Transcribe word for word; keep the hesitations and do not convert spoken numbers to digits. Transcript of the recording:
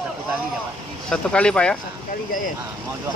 Satu kali ya, Pak. Satu kali, Pak ya? Satu kali ya. Ah, mau dua.